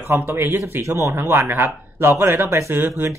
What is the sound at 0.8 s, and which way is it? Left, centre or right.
Speech, right.